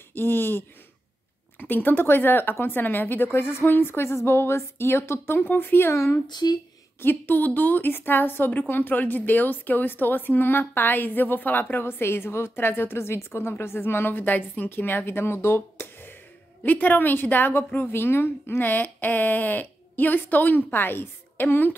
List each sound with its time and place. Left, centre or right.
0.1 s a woman's voice: left
7.0 s a woman's voice: left